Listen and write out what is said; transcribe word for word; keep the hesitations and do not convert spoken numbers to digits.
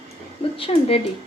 বুঝছেন? রেডি।